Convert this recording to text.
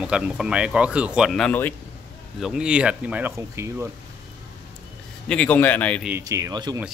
Cần một con máy có khử khuẩn Nano X giống y hệt như máy lọc không khí luôn. Những cái công nghệ này thì chỉ nói chung là.